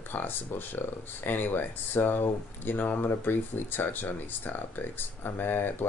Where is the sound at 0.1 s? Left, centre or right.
Left.